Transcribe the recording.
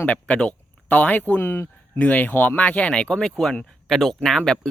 แบบกระดก ต่อให้คุณเหนื่อยหอบมากแค่ไหนก็ไม่ควรกระดกน้ำแบบ